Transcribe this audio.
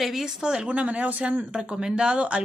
Previsto de alguna manera o se han recomendado.